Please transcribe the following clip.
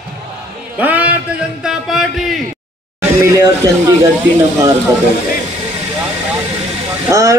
Bharatiya Janata party. मिले और चंडीगढ़ की नुहार बदल जाए। और।